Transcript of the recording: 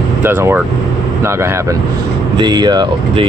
Doesn't work. Not gonna happen. The